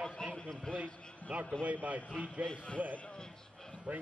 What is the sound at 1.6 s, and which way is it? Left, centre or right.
Speech, right.